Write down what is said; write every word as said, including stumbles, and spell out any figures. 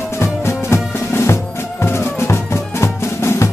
(no speech)